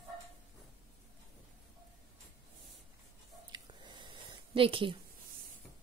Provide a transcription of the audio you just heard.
देखिए।